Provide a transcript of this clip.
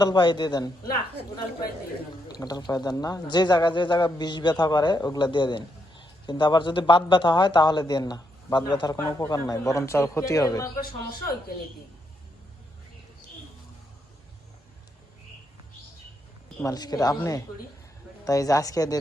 গোটাল পায়ে দিয়ে দেন। না, গোটাল পায়ে দিই না। গোটাল পায়ে দেন না, যে জায়গা যে জায়গা বিষ ব্যথা করে ওগুলা দিয়ে দেন। কিন্তু আবার যদি বাত ব্যথা হয় তাহলে দেন না, বাত ব্যথার কোনো উপকার নাই, বরঞ্চ আর ক্ষতি হবে। সমস্যা ওইখানে দিই। মালিশ করে আপনি তাই যে আজকে।